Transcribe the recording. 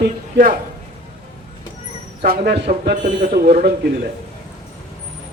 इतक्या चांगल्या शब्दात त्यांनी त्याचं वर्णन केलेलं आहे.